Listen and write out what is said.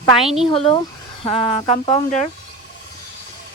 পাইনি হলো কম্পাউন্ডার।